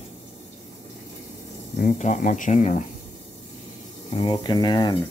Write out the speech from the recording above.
Ain't got much in there. I look in there and the